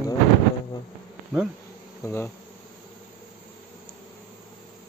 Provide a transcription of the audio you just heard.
Да, да, да. Да? Да.